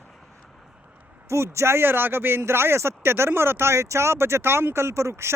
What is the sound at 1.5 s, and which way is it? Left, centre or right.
Speech, right.